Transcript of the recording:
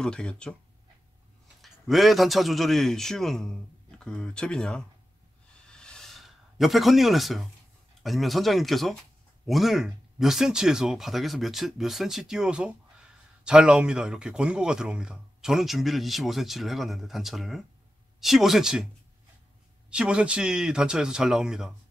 되겠죠. 왜 단차 조절이 쉬운 그 채비냐? 옆에 컨닝을 했어요. 아니면 선장님께서 오늘 몇 센치에서 바닥에서 몇 센치 띄워서 잘 나옵니다. 이렇게 권고가 들어옵니다. 저는 준비를 25cm를 해갔는데 단차를 15cm 단차에서 잘 나옵니다.